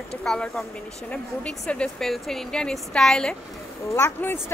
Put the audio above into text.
একটা কালার কম্বিনেশনে বুটিক্সের ড্রেস পেয়ে যাচ্ছেন ইন্ডিয়ান স্টাইলে, লখনৌ।